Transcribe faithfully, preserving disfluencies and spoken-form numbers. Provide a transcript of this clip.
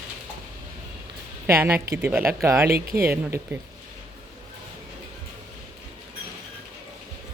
Fan ಹಾಕಿದ್ದೀವಲ್ಲ ಗಾಳಿಗೆ ನೋಡಿ.